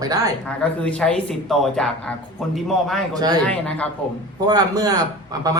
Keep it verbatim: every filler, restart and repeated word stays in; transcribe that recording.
ไปได้ อ่าก็คือใช้สิทธิ์ต่อจากอ่าคนที่มอบให้คนที่ให้นะครับผม เพราะว่าเมื่อประมาณ